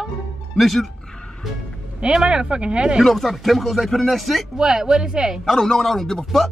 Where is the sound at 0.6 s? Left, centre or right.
Centre.